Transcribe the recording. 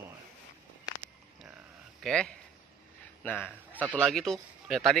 Nah, oke. Nah, satu lagi tuh ya tadi.